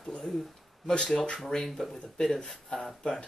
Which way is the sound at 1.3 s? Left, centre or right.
Centre.